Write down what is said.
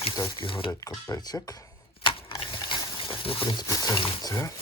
Китайські горять капець як. Так, ну, в принципі, це не це.